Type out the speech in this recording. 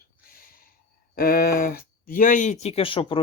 Я її тільки що.